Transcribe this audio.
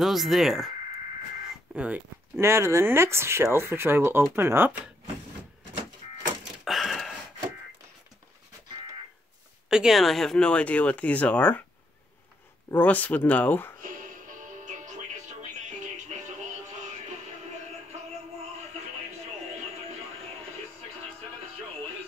Those there. All right. Now to the next shelf, which I will open up. Again, I have no idea what these are. Ross would know. The greatest arena engagement of all time. Billy Joel at the Garden, his 67th show in the